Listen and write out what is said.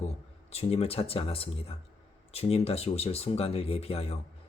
주님을 찾지 않았습니다. 주님 다시 오실 순간을 예비하여.